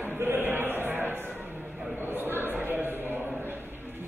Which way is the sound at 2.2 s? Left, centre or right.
Right.